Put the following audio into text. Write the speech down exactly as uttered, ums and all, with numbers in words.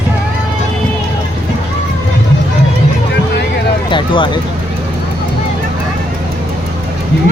Tattoo आहे.